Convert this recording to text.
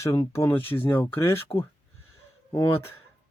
Ще поночі зняв кришку. От.